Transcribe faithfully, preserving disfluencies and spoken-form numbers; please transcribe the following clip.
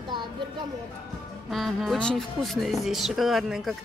Да, бергамот. Угу. Очень вкусная здесь шоколадная, как.